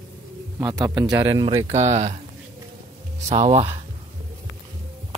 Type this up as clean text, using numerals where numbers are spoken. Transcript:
Mata pencarian mereka sawah.